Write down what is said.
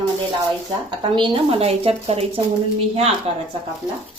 मध्ये लावायचा. आता मी ना मला याच्यात करायचं म्हणून मी ह्या आकाराचा कापला.